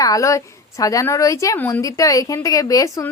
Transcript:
আলোয় সাজানো রয়েছে। মন্দিরটা এখান থেকে বেশ সুন্দর।